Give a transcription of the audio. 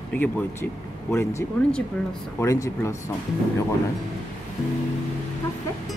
이게 뭐였지? 오렌지? Orange blossom. Orange blossom. 요거는? 파스텔?